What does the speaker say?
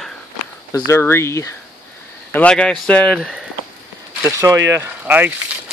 Missouri. And like I said, to show you ice.